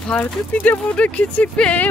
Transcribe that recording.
Parkı, bir de burada küçük bir ev.